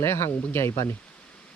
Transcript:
และหั่งบักใหญ่ปานนี้